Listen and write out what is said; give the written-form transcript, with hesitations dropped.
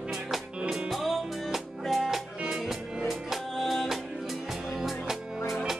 The moment that you come in view.